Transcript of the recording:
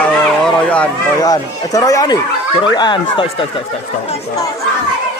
Oh, royokan, royokan. Aja royokan nih. Aja royokan. Stop, stop, stop, stop, stop. Stop.